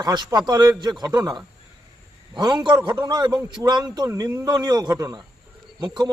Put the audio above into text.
হাসপাতালের যে ঘটনা, ভয়ঙ্কর ঘটনা এবং চূড়ান্ত নিন্দনীয় ঘটনা।